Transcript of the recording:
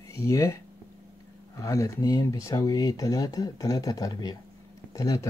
ي على 2 بيساوي إيه؟ 3، 3 تربيع، 3.